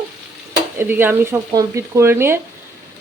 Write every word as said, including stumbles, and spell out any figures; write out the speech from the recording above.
এদিকে আমি সব কমপ্লিট করে নিয়ে।